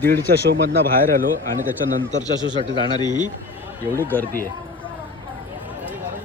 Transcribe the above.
1:30च्या शोमधनं बाहेर आलो आणि त्याच्यानंतरच्या शोसाठी जाणारी ही एवढी गर्दी आहे.